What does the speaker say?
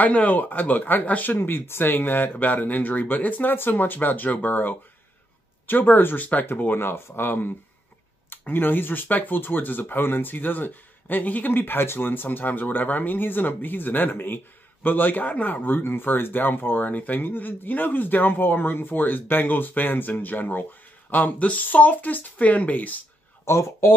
I know, I shouldn't be saying that about an injury, but it's not so much about Joe Burrow. Joe Burrow is respectable enough. You know, he's respectful towards his opponents. He doesn't, and he can be petulant sometimes or whatever. I mean, he's an enemy, but like, I'm not rooting for his downfall or anything. You know whose downfall I'm rooting for is Bengals fans in general. The softest fan base of all.